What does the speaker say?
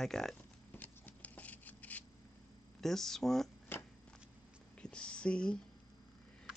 I got this one. You can see.